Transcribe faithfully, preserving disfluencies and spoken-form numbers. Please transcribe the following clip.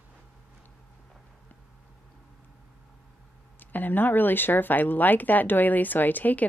And I'm not really sure if I like that doily, so I take it